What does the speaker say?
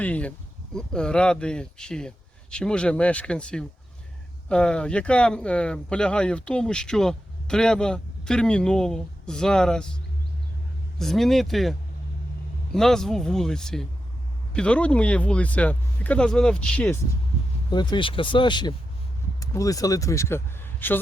Ради чи може мешканців, яка полягає в тому, що треба терміново зараз змінити назву вулиці. В Підгородньому є вулиця, яка названа в честь Литвишка Саші, вулиця Литвишка. Що